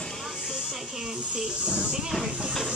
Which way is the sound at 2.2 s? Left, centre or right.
Right.